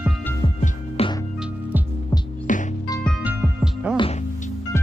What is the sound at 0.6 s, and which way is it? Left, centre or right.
Music, left.